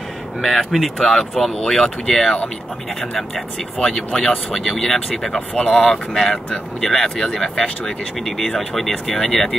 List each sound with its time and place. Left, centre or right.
0.4 s speech: centre
5.5 s speech: left
5.8 s speech: centre